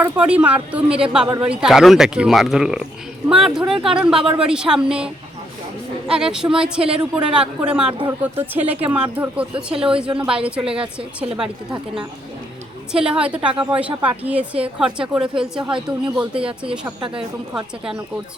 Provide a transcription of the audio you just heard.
পরপরই মারতো, মেরে বাবার বাড়ি তাড়িয়ে কারণটা কি দিত। মারধর? মারধরের কারণ বাবার বাড়ির সামনে এক এক সময় ছেলের উপরে রাগ করে মারধর করতো, ছেলেকে মারধর করতো। ছেলে ওই জন্য বাইরে চলে গেছে, ছেলে বাড়িতে থাকে না। ছেলে হয়তো টাকা পয়সা পাঠিয়েছে, খরচা করে ফেলছে, হয়তো উনি বলতে যাচ্ছে যে সব টাকা এরকম খরচা কেন করছো।